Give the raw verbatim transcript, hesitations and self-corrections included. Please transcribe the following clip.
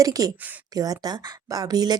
की. तेव्हा आता बाबळी.